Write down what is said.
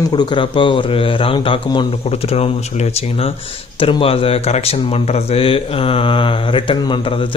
கொடுக்குறப்ப ஒரு wrong document கொடுத்துட்டோம்னு சொல்லி வச்சிங்கன்னா திரும்ப அதை கரெக்ஷன் பண்ணுறது, ரிட்டன் பண்ணுறது.